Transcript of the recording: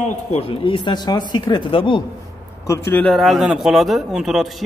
6 поршень. Esdan chiqmas sekretida bu. Ko'pchiliklar aldanib qoladi, 14 ot kuchi.